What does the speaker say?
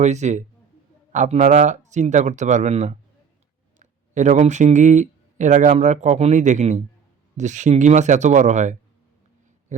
হয়েছে আপনারা চিন্তা করতে পারবেন না। এরকম শিঙ্গি এর আগে আমরা কখনোই দেখিনি যে শিঙ্গি মাছ এত বড় হয়।